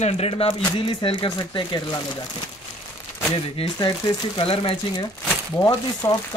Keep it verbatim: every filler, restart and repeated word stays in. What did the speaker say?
Hundred में आप easily cell कर सकते हैं केरला में जाके। ये देखिए इस टाइप से इसकी कलर मैचिंग है, बहुत ही सॉफ्ट।